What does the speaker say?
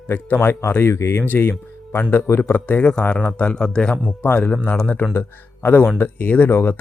വ്യക്തമായി അറിയുകയും ചെയ്യും. പണ്ട് ഒരു പ്രത്യേക കാരണത്താൽ അദ്ദേഹം മുപ്പാരിലും നടന്നിട്ടുണ്ട്. അതുകൊണ്ട് ഏത് ലോകത്ത്